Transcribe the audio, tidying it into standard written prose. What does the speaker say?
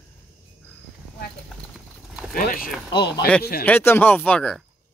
Whack it. Finish him. Oh, my Hit the motherfucker.